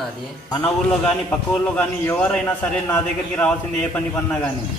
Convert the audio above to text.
అది. మన ఊర్లో కానీ పక్క ఊర్లో కానీ ఎవరైనా సరే నా దగ్గరికి రావాల్సింది ఏ పని పన్నా కానీ.